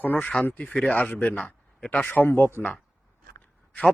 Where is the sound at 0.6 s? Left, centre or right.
Centre.